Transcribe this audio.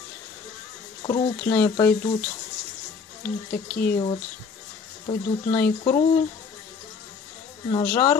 Крупные пойдут, вот такие вот, пойдут на икру, на жарку.